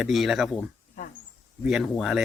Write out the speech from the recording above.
ดีแล้วครับผม ค่ะ เวียนหัวเลย